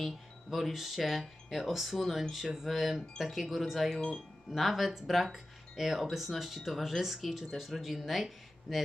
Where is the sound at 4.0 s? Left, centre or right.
Left.